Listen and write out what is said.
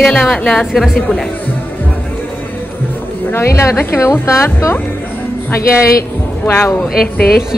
Mira la sierra circular. Bueno, a mí la verdad es que me gusta harto. Aquí hay, wow, este es